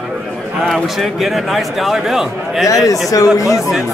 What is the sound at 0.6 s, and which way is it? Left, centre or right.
Speech, centre.